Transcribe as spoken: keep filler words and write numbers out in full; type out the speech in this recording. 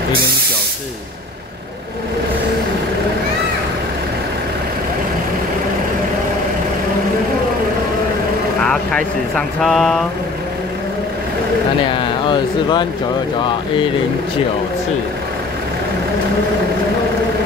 一零九四。好，开始上车。三点二十四分，九月九号，一零九次。